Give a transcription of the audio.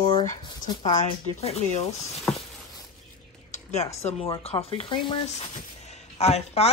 4 to 5 different meals. Got some more coffee creamers. I